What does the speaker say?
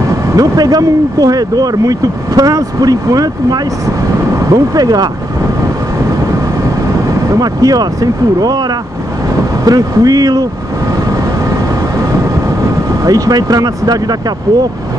Não pegamos um corredor muito pans por enquanto, mas vamos pegar. Estamos aqui, ó, 100 por hora, tranquilo. A gente vai entrar na cidade daqui a pouco.